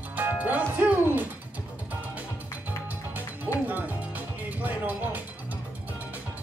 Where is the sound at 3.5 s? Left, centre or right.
Right.